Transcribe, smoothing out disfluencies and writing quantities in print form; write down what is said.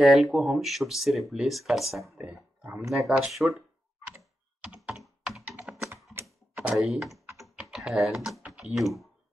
शैल को हम should say replace कर सकते हैं। हमने कहा should I help you.